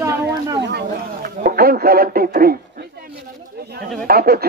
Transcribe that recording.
173। आपको।